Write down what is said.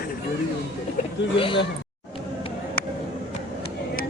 तू घेऊन जा.